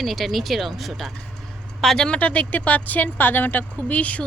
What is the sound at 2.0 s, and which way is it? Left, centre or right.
Speech, left.